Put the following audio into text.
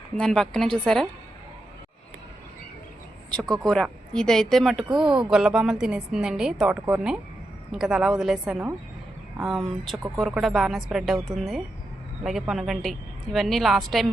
దాని పక్కనే చూసారా చుక్కకూర. ఇదైతే మటుకు గొల్లబామలు తినేసిందండి తోటకూరని, ఇంకా అది అలా వదిలేసాను. చుక్కకూర కూడా బాగానే స్ప్రెడ్ అవుతుంది. అలాగే పొనగంటి. ఇవన్నీ లాస్ట్ టైం.